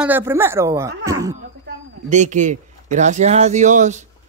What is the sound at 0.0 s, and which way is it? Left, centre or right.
Speech, centre.